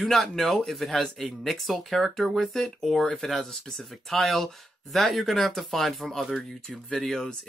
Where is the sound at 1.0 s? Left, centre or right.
Centre.